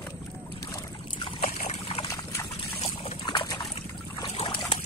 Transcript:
(no speech)